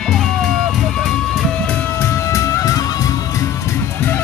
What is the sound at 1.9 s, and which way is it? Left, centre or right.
Music, left.